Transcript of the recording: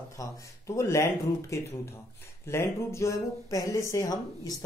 था, तो वो लैंड रूट के थ्रू था। लैंड रूट जो है वो पहले से हम इस